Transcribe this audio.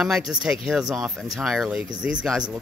I might just take his off entirely because these guys look